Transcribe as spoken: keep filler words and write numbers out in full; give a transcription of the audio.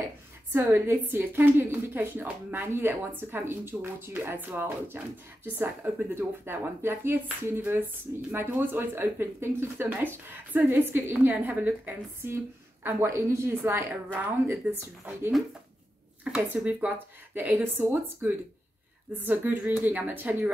So let's see, it can be an indication of money that wants to come in towards you as well. Just like open the door for that one. Be like, yes, universe, my door's always open. Thank you so much. So let's get in here and have a look and see um, what energies lie around this reading. Okay, so we've got the Eight of Swords. Good. This is a good reading, I'm gonna tell you.